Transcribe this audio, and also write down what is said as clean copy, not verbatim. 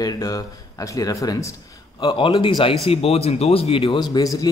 Had actually referenced. All of these IC boards in those videos basically